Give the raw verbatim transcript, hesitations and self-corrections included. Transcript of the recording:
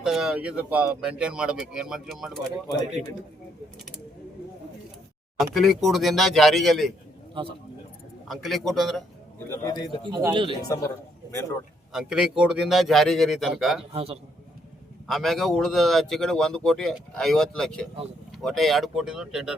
ಇದು ಮೇಂಟೈನ್ ಮಾಡ್ಬೇಕು. ಏನ್ ಮೇಂಟೈನ್ ಮಾಡ್ಬೇಕು? ಅಂಕಲಿಕೂಡದಿಂದ ಜಾರಿಗಲಿ. ಹಾಂ ಸರ್. ಅಂಕಲಿಕೂಟ ಅಂದ್ರೆ ಅಂಕಲಿಕೂಡದಿಂದ ಜಾರಿಗೆರಿ ತನಕ. ಹಾಂ ಸರ್. ಆಮ್ಯಾಗ ಉಳ್ದ ಆಚೆ ಕಡೆ ಒಂದು ಕೋಟಿ ಐವತ್ತು ಲಕ್ಷ. ಒಟ್ಟೆ ಎರಡು ಕೋಟಿದು ಟೆಂಡರ್.